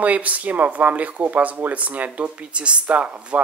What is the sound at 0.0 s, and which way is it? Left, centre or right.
Speech, right.